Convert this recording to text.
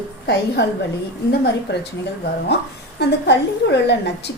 கைகால் வலி, இந்த மாதிரி பிரச்சனைகள் வரும். அந்த கல்லீரல் உள்ள நச்சு